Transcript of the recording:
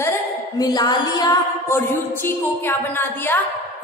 मिला लिया और रुचि को क्या बना दिया?